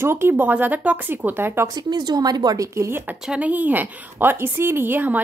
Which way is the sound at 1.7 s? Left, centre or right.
Right.